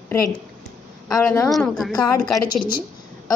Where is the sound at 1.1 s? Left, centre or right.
Centre.